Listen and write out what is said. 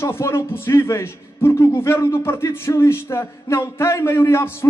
Só foram possíveis porque o governo do Partido Socialista não tem maioria absoluta.